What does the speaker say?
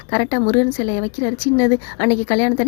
கரெக்டாக முருகன் சிலையை வைக்கிறாரு சின்னது. அன்னைக்கு கல்யாணத்தை.